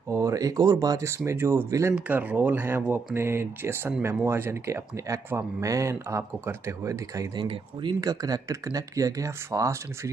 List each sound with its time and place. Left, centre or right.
0.1 s speech: right
2.0 s speech: right
7.3 s speech: right